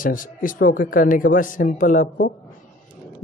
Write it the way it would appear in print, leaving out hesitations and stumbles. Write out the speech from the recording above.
इस पर ओके करने के बाद सिंपल आपको।